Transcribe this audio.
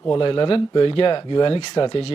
Olayların bölge güvenlik strateji.